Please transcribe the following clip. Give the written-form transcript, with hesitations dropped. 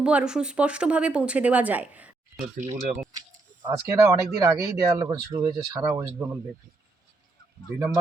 আরও সুস্পষ্টভাবে পৌঁছে দেওয়া যায়। থেকে বলে এখন। আজকে না, অনেকদিন আগেই দেয়াল লেখন শুরু হয়েছে সারা ওয়েস্ট বেঙ্গল ব্যাপী। 2 নম্বর।